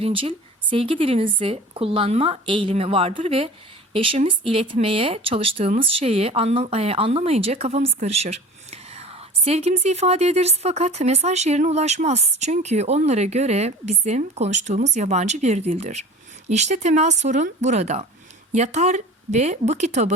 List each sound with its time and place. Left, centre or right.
0.0 s speech: centre